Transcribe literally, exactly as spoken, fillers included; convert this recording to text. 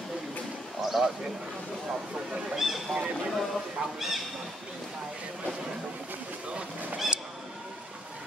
Ở đó.